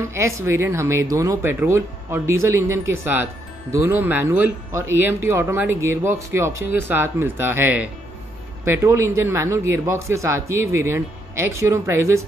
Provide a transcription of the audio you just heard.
S variant हमें दोनों petrol और डीजल इंजन के साथ दोनों मैनुअल और AMT automatic gearbox के ऑप्शन के साथ मिलता है। Petrol engine manual gearbox के साथ ये variant ex showroom prices.